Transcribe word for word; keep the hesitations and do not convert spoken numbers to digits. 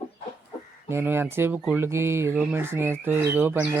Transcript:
నేను ఎంతసేపు కోళ్ళకి ఏదో మెడిసిన్ వేస్తూ ఏదో పని.